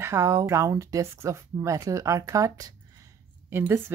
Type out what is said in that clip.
How round discs of metal are cut. In this